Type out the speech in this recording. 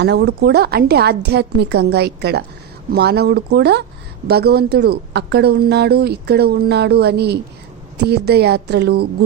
మానవుడు కూడా అంటే ఆధ్యాత్మికంగా ఇక్కడ మానవుడు కూడా భగవంతుడు అక్కడ ఉన్నాడు ఇక్కడ ఉన్నాడు అని తీర్థయాత్రలు,